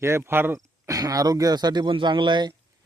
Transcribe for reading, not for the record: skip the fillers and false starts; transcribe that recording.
हे फार आरोग्यासाठी पण चांगलं आहे.